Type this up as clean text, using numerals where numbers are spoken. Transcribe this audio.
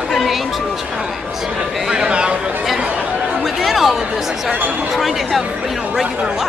Put a name to those crimes, okay? And within all of this is we're trying to have, regular lives.